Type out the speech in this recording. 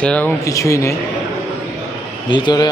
সেরকম কিছুই নেই ভিতরে।